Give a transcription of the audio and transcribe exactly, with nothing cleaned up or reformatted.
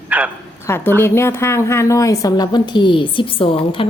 ครับ ค่ะ ตัวเลขแนวทางห้าน้อยสำหรับวันที่ สิบสองธัน